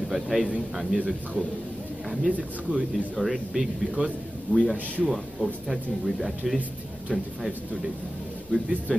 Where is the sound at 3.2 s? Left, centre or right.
Centre.